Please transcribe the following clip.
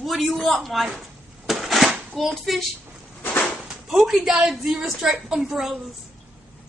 What do you want, Mike? Goldfish? Polka dotted zebra stripe umbrellas.